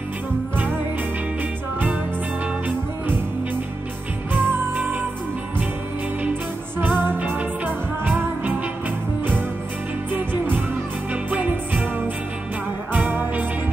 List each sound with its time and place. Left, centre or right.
4.3 s music: right
6.8 s music: right
11.2 s music: right
12.9 s music: right